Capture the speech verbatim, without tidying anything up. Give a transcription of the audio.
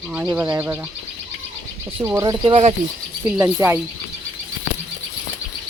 हा, हे बघा, हे बघा, कशी ओरडते बघा ती पिल्लांची आई.